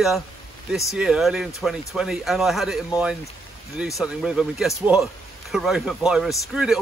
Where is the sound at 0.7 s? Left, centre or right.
Centre.